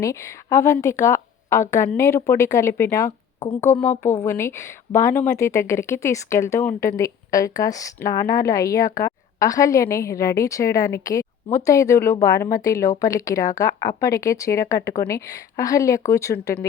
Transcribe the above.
అవంతిక ఆ గన్నేరు పొడి కలిపిన కుంకుమ పువ్వుని భానుమతి దగ్గరికి తీసుకెళ్తూ ఉంటుంది. ఇక స్నానాలు అయ్యాక అహల్యని రెడీ చేయడానికి ముత్తైదువులు భానుమతి లోపలికి రాగా అప్పటికే చీర కట్టుకుని అహల్య కూర్చుంటుంది.